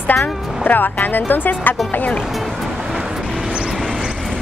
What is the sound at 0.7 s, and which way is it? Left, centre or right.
Speech, left.